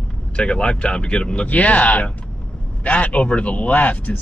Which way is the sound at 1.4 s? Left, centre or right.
Left.